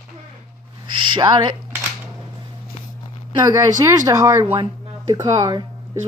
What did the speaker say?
Shot it. Now guys, here's the hard one. The car.